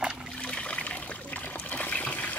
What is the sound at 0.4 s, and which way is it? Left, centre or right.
Trickle, left.